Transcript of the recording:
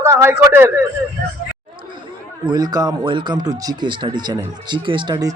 হাইকোর্টের। Welcome, welcome to GK Study channel. GK Study.